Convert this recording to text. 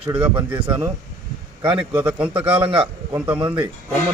అధ్యక్షుడిగా పనిచేశాను. కానీ గత కొంతకాలంగా కొంతమంది కొమ్మ